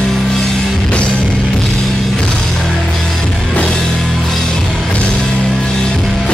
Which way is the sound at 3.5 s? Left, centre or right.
Centre.